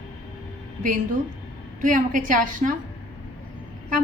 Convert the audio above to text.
বিন্দু, তুই আমাকে চাস না?